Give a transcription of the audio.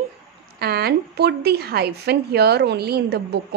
And put the hyphen here only in the book.